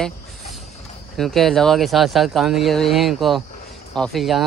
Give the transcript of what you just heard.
क्योंकि दवा के साथ साथ काम भी ज़रूरी है, इनको ऑफिस जाना।